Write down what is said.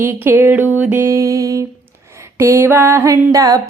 खेळू दे. ठेवा हंडा.